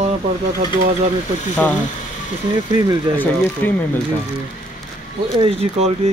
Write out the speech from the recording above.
पड़ता था 2000 में, 2500 में, इसमें ये फ्री मिल जाएगा। अच्छा, ये फ्री में मिलता है। वो HD quality.